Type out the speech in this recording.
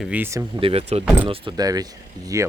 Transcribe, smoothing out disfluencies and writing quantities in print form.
8999 євро.